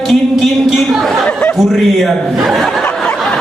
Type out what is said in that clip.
กินกินกินกูเรียน